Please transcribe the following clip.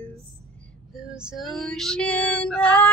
Those ocean